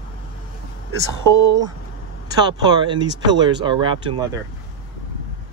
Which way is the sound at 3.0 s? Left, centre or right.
Right.